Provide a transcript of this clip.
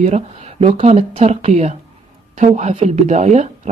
لو كانت ترقية توها في البداية.